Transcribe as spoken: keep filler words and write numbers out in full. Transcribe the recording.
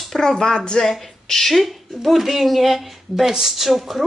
Prowadzę trzy budynie bez cukru.